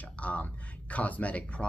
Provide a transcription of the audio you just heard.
cosmetic products.